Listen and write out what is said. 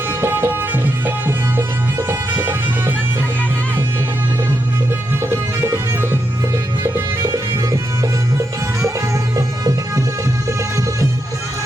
(no speech)